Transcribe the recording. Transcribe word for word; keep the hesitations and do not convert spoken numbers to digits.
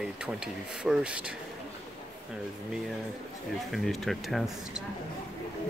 May twenty-first. There's Mia. She just finished her test.